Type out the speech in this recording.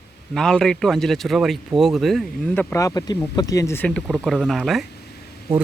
4.5 to 5 லட்ச ரூபா வரைக்கும் போகுது. இந்த ப்ராப்பர்ட்டி 35 சென்ட் கொடுக்கறதுனால ஒரு